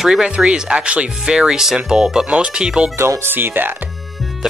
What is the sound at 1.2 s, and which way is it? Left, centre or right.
Speech, centre.